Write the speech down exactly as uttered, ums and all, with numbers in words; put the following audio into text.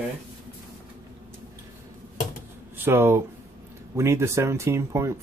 Okay. So we need the seventeen point.